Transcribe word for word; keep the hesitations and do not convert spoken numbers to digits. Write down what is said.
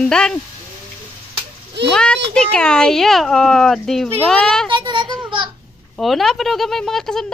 Mati kayo. Oh, di ba? Oh, naa pa daw gamay mga kasundang.